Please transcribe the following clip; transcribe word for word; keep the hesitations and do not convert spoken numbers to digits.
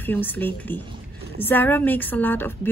Perfumes lately. Zara makes a lot of